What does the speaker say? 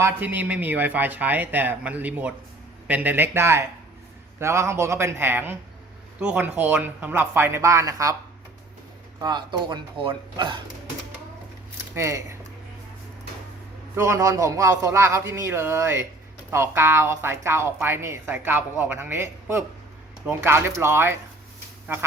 ว่าที่นี่ไม่มี Wi-Fi ใช้แต่มันรีโมทเป็น direct ได้ แล้วก็ข้างบนก็เป็นแผง ตู้ control สำหรับไฟในบ้านนะครับ ก็ตู้ control นี่ ตู้ control ผมก็เอาโซล่าเข้าที่นี่เลย ต่อกาวเอาสายกาวออกไปนี่สายกาวผมออกมาทางนี้ปึ๊บ ลงกาวเรียบร้อย